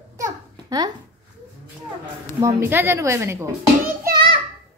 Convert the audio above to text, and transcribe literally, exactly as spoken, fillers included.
हँ? मम्मी कहाँ जानुभयो भनेको?